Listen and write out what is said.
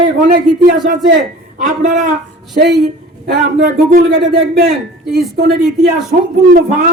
অনেক ইতিহাস আছে, আপনারা গুগল ঘেটে দেখবেন ইসকনের ইতিহাস সম্পূর্ণ।